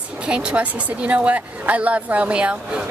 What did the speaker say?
He came to us, he said, you know what, I love Romeo.